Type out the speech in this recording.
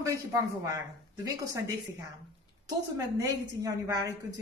Een beetje bang voor waren. De winkels zijn dichtgegaan. Tot en met 19 januari kunt u